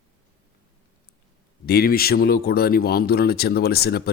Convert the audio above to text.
దేని విషయంలో కూడా నీవు ఆందోళన చెందవలసిన పని.